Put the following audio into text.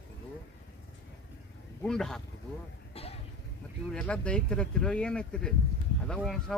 ಹಾಕೋದು, ಗುಂಡು ಹಾಕೋದು, ಮತ್ತು ಇವರೆಲ್ಲ ದೈತ್ರತ್ತಿರೋ ಏನೈತಿರಿ ಅದ ವಂಶ.